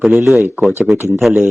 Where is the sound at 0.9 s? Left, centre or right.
Right.